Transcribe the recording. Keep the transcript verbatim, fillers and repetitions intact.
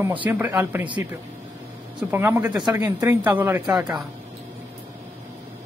Como siempre al principio. Supongamos que te salgan treinta dólares cada caja.